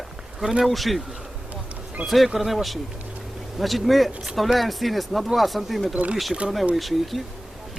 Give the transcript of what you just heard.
Кореневу шийку. Оце є коренева шийка. Значить, ми вставляємо сінець на 2 см вище кореневої шийки.